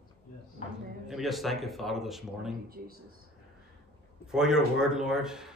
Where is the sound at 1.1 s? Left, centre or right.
Centre.